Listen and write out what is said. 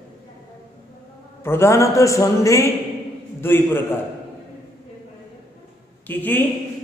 প্রধানত সন্ধি দুই প্রকার। কি কি?